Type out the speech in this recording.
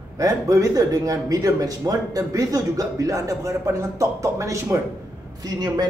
Berbeza dengan middle management dan beza juga bila anda berhadapan dengan top-top management. Senior.